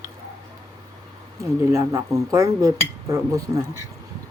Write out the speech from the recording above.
May nilaga akong corned beef, pero ubos na.